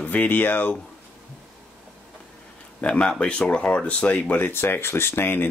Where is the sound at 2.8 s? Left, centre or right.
Centre.